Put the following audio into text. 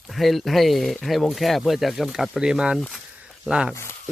ให้วงแคบเพื่อจะจำกัดปริมาณ ราก